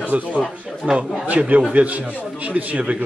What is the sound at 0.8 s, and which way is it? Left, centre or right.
A man's voice, right.